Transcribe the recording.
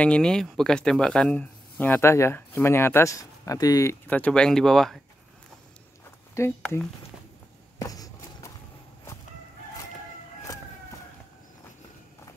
Yang ini bekas tembakan yang atas ya, cuman yang atas. Nanti kita coba yang di bawah. Ting, ting.